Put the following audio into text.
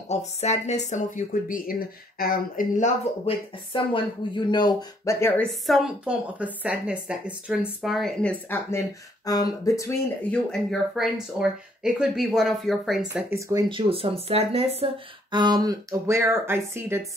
Of sadness. Some of you could be in love with someone who you know, but there is some form of a sadness that is transpiring and is happening between you and your friends, or it could be one of your friends that is going through some sadness, where I see that.